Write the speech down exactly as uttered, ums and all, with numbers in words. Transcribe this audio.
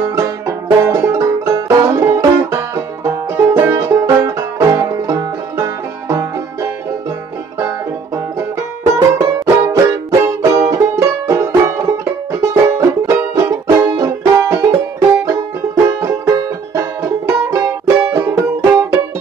(no speech)